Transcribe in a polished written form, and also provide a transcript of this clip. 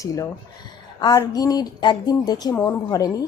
ছিল। আর গিনির একদিন দেখে মন ভরেনি।